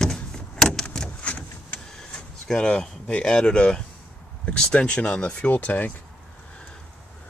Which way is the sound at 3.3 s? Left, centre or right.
Centre.